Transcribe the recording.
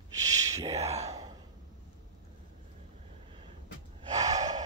Yeah.